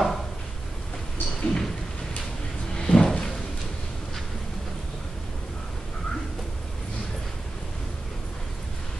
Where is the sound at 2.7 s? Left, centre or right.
Centre.